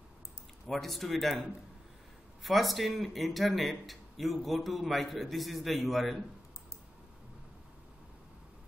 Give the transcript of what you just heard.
What is to be done? First, in internet you go to micro, this is the URL.